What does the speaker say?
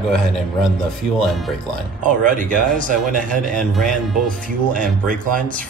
Go ahead and run the fuel and brake line. Alrighty guys, I went ahead and ran both fuel and brake lines.